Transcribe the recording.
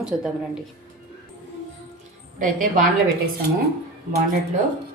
చూద్దాం రండి. ఇప్పుడైతే బాండ్లో పెట్టేసాము. బాండట్లో.